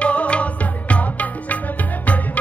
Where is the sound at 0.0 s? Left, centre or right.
Left.